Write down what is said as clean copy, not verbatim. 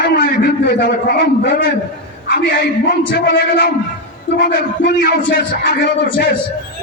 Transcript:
বিরুদ্ধে যারা কলম ধরবেন, আমি এই মঞ্চে বলে গেলাম, তোমাদের দুনিয়াও শেষ, আখেরাতও শেষ।